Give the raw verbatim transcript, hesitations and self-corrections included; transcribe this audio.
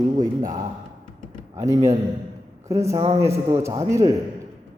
울고 있나? 아니면 그런 상황에서도 자비를